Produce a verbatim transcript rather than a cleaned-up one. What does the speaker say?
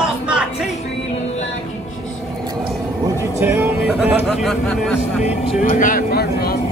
Off my teeth. Would you tell me that you miss me too? I got it.